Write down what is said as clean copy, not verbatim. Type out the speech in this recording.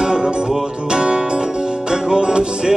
Работу, как он все.